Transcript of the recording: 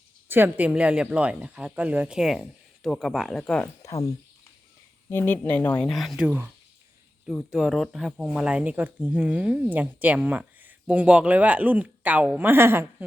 เชื่อมเต็มแล้วเรียบร้อยนะคะ ก็เหลือแค่ตัวกระบะแล้วก็ทำนิดๆหน่อยๆนะคะดูตัวรถนะคะพวงมาลัยนี่ก็อย่างแจ่มอ่ะบ่งบอกเลยว่ารุ่นเก่ามาก